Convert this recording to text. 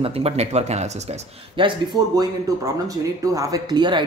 Nothing but network analysis, guys. Guys, before going into problems, you need to have a clear idea.